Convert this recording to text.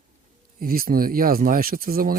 Звісно, я знаю, що це за монета.